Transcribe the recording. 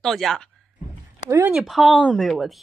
到家。哎呦，你胖的，我天！